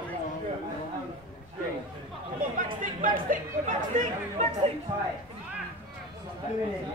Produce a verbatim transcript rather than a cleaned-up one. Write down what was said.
Come on, back stick, back stick, back stick, back stick.